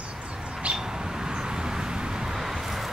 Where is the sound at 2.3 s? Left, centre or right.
Centre.